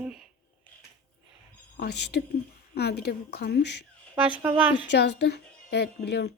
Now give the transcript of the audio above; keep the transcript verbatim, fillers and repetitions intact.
Açtık mı? Ha, bir de bu kalmış. Başka var. Üç yazdı. Evet, biliyorum.